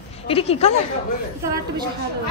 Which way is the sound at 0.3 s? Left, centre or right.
Centre.